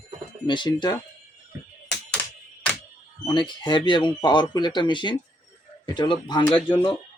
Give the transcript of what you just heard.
মেশিনটা অনেক হেভি এবং পাওয়ারফুল একটা মেশিন। এটা হলো ভাঙ্গার জন্য।